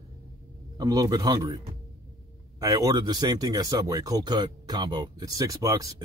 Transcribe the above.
I'm a little bit hungry. I ordered the same thing at Subway, cold cut combo. It's $6.